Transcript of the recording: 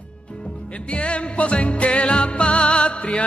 En tiempos en que la patria.